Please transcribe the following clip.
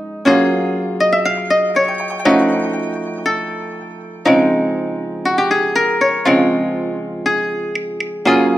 (no speech)